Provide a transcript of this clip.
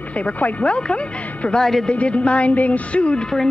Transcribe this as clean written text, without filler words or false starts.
They were quite welcome, provided they didn't mind being sued for